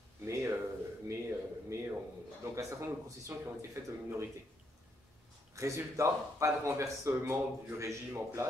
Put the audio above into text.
Mais donc un certain nombre de concessions qui ont été faites aux minorités. Résultat, pas de renversement du régime en place.